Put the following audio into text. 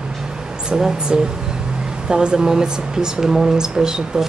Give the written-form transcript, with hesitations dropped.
So that's it. That was the Moments of Peace for the Morning Inspiration Book.